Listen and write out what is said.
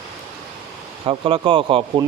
ครับก็แล้วก็ขอบคุณ